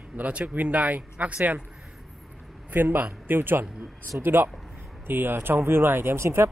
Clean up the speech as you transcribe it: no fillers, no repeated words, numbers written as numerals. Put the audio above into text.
Đó là chiếc Hyundai Accent phiên bản tiêu chuẩn số tự động. Thì trong video này thì em xin phép.